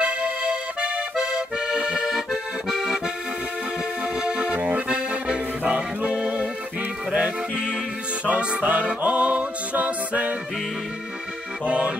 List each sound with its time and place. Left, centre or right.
0.0 s accordion: centre
4.0 s accordion: right
5.6 s music: right
11.6 s music: right